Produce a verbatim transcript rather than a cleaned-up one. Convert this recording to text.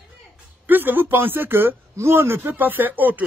Puisque vous pensez que nous, on ne peut pas faire autre.